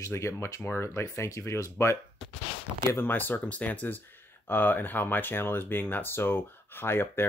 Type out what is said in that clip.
Usually get much more like thank you videos, but given my circumstances and how my channel is being not so high up there.